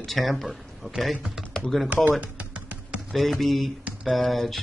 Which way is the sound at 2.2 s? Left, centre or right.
Right.